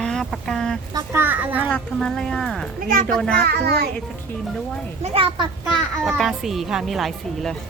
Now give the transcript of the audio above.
ปากกา ปากกาอะไร น่ารักทั้งนั้นเลยอ่ะ ไม่ได้ มีโดนัท ปากกาอะไร ด้วยไอศครีมด้วย ไม่เอาปากกาอะไร ปากกาสีค่ะ มีหลายสีเลย